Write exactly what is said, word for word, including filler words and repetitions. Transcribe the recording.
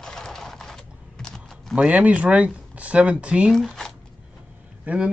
Miami's ranked seventeen in the